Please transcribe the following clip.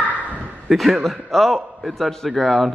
You can't oh, it touched the ground.